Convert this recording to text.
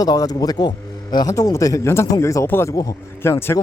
나와가지고 못했고, 한쪽은 그때 연장통 여기서 엎어가지고 그냥 제거.